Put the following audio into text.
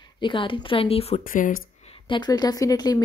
regarding trendy footwears that will definitely